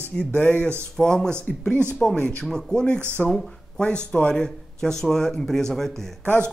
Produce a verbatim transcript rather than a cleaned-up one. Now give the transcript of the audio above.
Ideias, formas e principalmente uma conexão com a história que a sua empresa vai ter. Caso